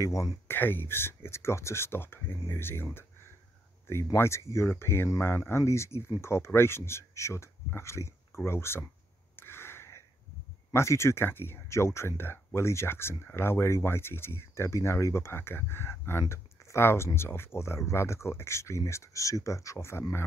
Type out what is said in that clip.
One caves. It's got to stop in New Zealand. The white European man and these even corporations should actually grow some. Matthew Tukaki, Joe Trinder, Willie Jackson, Rawiri Waititi, Debbie Ngarewa-Packer, and thousands of other radical extremist super troffer Maori.